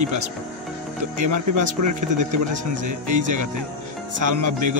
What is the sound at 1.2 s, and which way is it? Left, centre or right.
Speech, right.